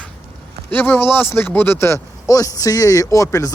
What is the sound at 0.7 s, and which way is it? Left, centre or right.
Speech, left.